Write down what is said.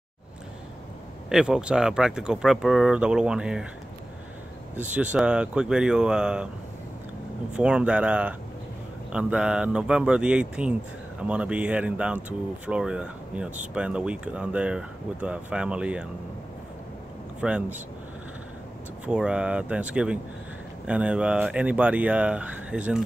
Hey folks, Practical Prepper 001 here. This is just a quick video inform that on the November the 18th, I'm gonna be heading down to Florida, to spend a week down there with the family and friends for Thanksgiving. And if anybody is in